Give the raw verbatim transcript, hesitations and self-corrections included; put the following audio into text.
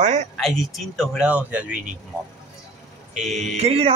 ¿Eh? Hay distintos grados de albinismo. Eh, ¿Qué grado?